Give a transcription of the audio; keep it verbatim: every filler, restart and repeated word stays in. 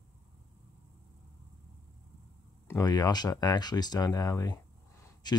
Oh, Yasha actually stunned Allie. She's